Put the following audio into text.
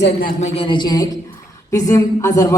Gözəl nəğmə gələcək. Bizim Azərbaycan.